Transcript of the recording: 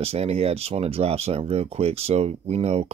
Standing here, I just want to drop something real quick. So we know.